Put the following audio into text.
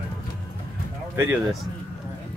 Video this.